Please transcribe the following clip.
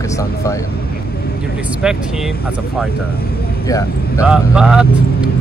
Focused on fighting. You respect him as a fighter. Yeah, definitely. But